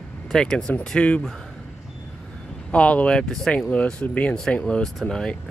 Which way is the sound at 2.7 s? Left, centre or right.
Left.